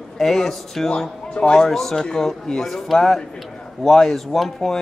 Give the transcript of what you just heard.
A is 2, R is circle, E is flat, Y is 1 point.